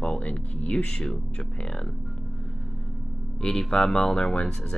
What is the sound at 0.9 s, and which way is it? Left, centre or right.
Speech, centre.